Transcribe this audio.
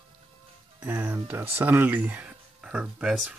And suddenly her best